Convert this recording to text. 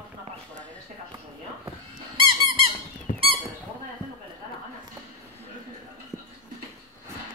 Una pastora, que en este caso soy yo, se desborda y hace lo que les da la gana.